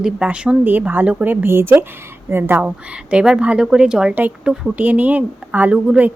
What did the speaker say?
বেসন দিয়ে ভালো করে ভেজে দাও। তো এবার ভালো করে জলটা একটু ফুটিয়ে নিয়ে আলুগুলো।